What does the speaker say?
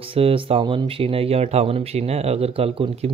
57 machine है या 58 machine है, अगर कल को उनकी।